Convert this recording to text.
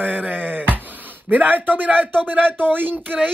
Mira esto, mira esto, mira esto, increíble.